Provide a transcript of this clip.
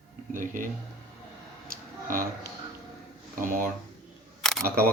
দেখি, হ্যাঁ, কামড় আঁকা।